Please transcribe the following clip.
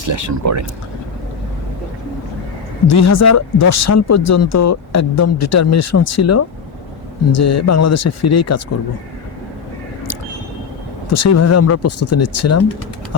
বিশ্লেষণ করেন? 2010 সাল পর্যন্ত একদম ডিটারমিনেশন ছিল যে বাংলাদেশে ফিরেই কাজ করব। তো সেইভাবে আমরা প্রস্তুতি নিচ্ছিলাম।